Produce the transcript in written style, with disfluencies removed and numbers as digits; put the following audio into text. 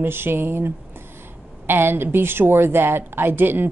Machine and be sure that I didn't